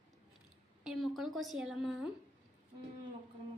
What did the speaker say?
ఏ మొక్కలు కోసేయాలమ్మా? మొక్కలు.